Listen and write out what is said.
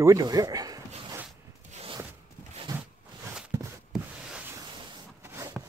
Window here.